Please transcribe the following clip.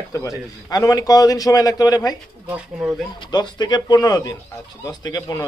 লাগতে পারে। আনুমানিক কতদিন সময় লাগতে পারে ভাই? 10-15 দিন। 10 থেকে 15 দিন। আচ্ছা, 10 থেকে 15।